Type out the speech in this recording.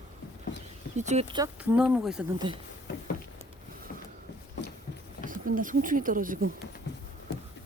이쪽에 쫙 등나무가 있었는데 그래서 맨날 송충이 떨어지고.